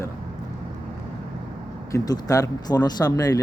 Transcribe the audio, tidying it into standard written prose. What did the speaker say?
কিন্তু তার ফোনর সামনে আইলে।